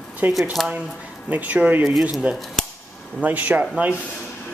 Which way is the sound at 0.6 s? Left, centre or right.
Centre.